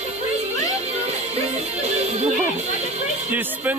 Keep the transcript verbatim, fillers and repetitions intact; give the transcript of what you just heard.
You spin.